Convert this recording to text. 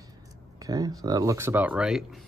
Okay, so that looks about right.